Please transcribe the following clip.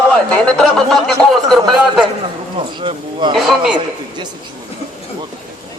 І не треба тут нікого оскорбляти і шуміти.